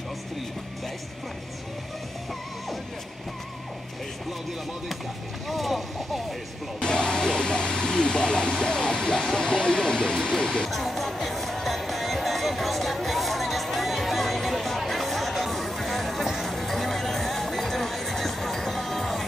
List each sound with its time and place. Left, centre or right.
5.5 s vehicle: centre
6.8 s vehicle: left
9.2 s a sound: left
10.7 s music: centre